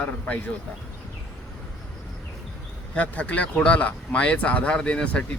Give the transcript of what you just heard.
पाहिजे होता. ह्या थकल्या खोडाला मायेचा आधार देण्यासाठी.